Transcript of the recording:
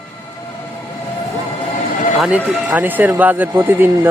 আনিসের বাজার প্রতিদিন।